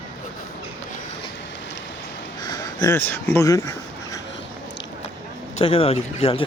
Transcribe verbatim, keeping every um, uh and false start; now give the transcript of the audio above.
Evet, bugün Tekirdağ'a gidip geldik.